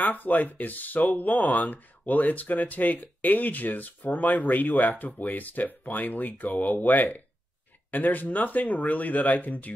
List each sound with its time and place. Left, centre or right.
0.0 s speech: left